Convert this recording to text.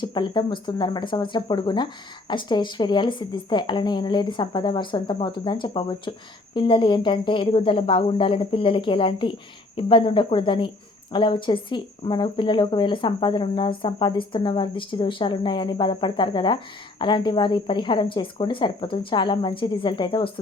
ఫలితం వస్తుందన్నమాట. సంవత్సరం పొడుగునా అష్టైశ్వర్యాలు సిద్ధిస్తాయి. అలానే ఎనలేని సంపద వారి సొంతం అవుతుందని చెప్పవచ్చు. పిల్లలు ఏంటంటే ఎదుగుదల బాగుండాలని, పిల్లలకి ఎలాంటి ఇబ్బంది ఉండకూడదని, అలా వచ్చేసి మన పిల్లలు ఒకవేళ సంపాదన సంపాదిస్తున్న వారి దిష్టి దోషాలు ఉన్నాయని బాధపడతారు కదా, అలాంటి వారి పరిహారం చేసుకోండి సరిపోతుంది. చాలా మంచి రిజల్ట్ అయితే వస్తుంది.